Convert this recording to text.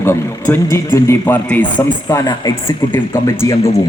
2020 party സംസ്ഥാന executive committee അംഗവും.